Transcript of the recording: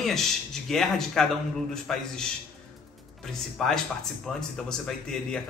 De guerra de cada um dos países principais participantes. Então você vai ter ali